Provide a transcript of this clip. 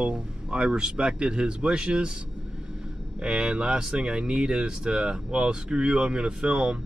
I respected his wishes, and last thing I need is to, well, screw you, I'm gonna film.